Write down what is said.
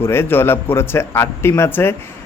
করে জয়লাভ করেছে 8টি ম্যাচে।